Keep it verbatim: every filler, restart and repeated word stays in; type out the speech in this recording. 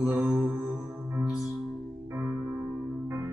Close.